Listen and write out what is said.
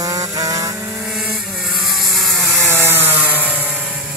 (no speech)